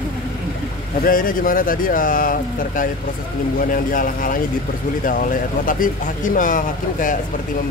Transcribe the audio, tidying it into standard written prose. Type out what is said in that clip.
Tapi akhirnya gimana tadi terkait proses penyembuhan yang dihalang-halangi, dipersulit ya oleh Edward. Tapi hakim kayak seperti